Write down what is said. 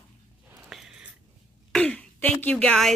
Thank you guys.